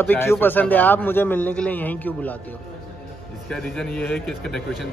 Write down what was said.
अभी क्यों पसंद है? आप मुझे मिलने के लिए यहीं क्यों बुलाते हो? इसका रीज़न ये है कि इसका डेकोरेशन।